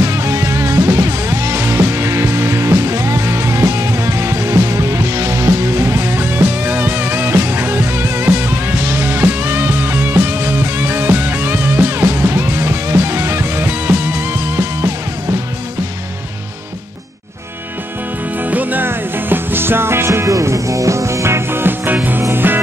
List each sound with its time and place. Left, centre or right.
0.0 s music: right
18.4 s music: right
20.1 s music: right